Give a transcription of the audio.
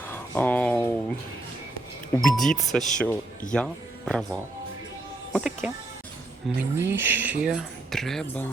Убедиться, що я права. Отаке. Мені ще треба.